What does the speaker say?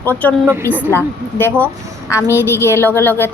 প্রচণ্ড পিছলা। দেখো আমি এদিকে লগে লগে।